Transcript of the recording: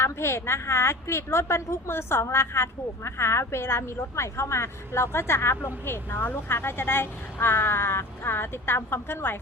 ามเพจนะคะกริดรถบรรทุกมือ 2 ราคาถูกนะคะ เวลามีรถใหม่เข้ามา เราก็จะอัพลงเพจเนาะลูกค้าก็จะได้ ติดตามความเคลื่อนไหว